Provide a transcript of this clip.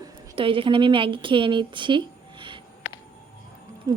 তো এই যেখানে আমি ম্যাগি খেয়ে নিচ্ছি।